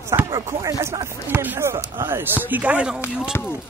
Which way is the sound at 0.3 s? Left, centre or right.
Right.